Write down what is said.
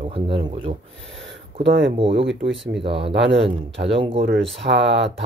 한다는 거죠. 그 다음에 뭐 여기 또 있습니다. 나는 자전거를 사다.